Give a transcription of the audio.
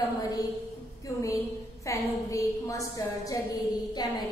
Turmeric, cumin, fenugreek, mustard, jaggery, tamarind.